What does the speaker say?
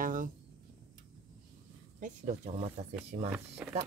はい、シロちゃんお待たせしました。